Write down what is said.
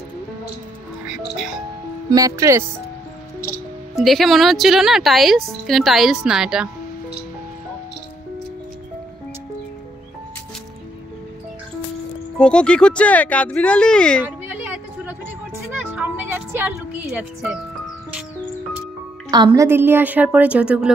Mattress দেখে মনে হচ্ছিল না টাইলস, কিন্তু টাইলস না এটা। কোকো কি খুঁজছে? কাঠবিড়ালি। কাঠবিড়ালি এত ছোটাছুটি করছে না, সামনে যাচ্ছে আর লুকিয়ে যাচ্ছে। আমরা দিল্লি আসার পরে যতগুলো